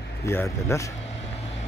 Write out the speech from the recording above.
Yerdeler.